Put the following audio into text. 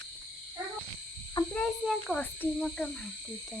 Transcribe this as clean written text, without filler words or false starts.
അപ്പോൾ ഞാൻ കോസ്റ്റ്യൂമൊക്കെ മാറ്റിയിട്ടുണ്ട്.